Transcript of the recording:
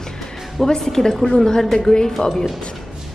وبس كده، كله النهارده gray في أبيض.